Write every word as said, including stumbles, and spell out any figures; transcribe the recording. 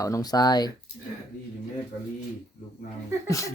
น้องทราย ลีนี่แม่กะลีลูกนาง.